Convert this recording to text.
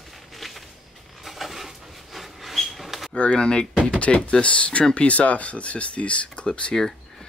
We're going to need to take this trim piece off, so it's just these clips here.